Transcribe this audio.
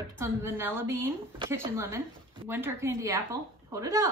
Some vanilla bean, kitchen lemon, winter candy apple. Hold it up.